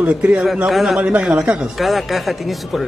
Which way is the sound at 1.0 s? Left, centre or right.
Right.